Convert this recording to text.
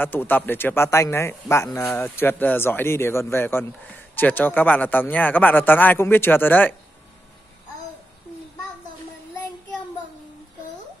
Tụ tập để trượt ba tanh đấy. Bạn trượt giỏi đi để còn về còn trượt cho các bạn ở tầng nha. Các bạn ở tầng ai cũng biết trượt rồi đấy. Bao giờ mình lên kia mình cứ.